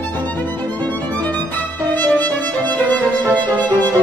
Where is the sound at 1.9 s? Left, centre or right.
Left.